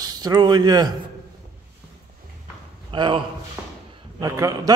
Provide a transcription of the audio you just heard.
Struje. Evo.